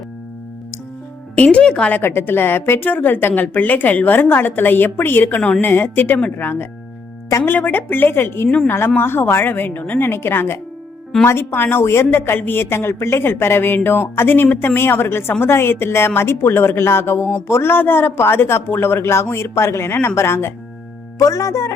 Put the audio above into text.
இன்றைய காலகட்டத்துல பெற்றோர்கள் தங்கள் பிள்ளைகள் வருங்காலத்துல எப்படி இருக்கணும்னு திட்டமிடுறாங்க. தங்களை விட பிள்ளைகள் இன்னும் நலமாக வாழ வேண்டும்னு நினைக்கிறாங்க. மதிப்பான உயர்ந்த கல்வியை தங்கள் பிள்ளைகள் பெற வேண்டும். அது நிமித்தமே அவர்கள் சமுதாயத்துல மதிப்பு உள்ளவர்களாகவும் பொருளாதார பாதுகாப்பு உள்ளவர்களாகவும் இருப்பார்கள் என நம்புறாங்க. பொருளாதார